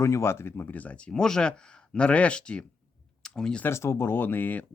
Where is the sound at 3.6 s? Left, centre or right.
Left.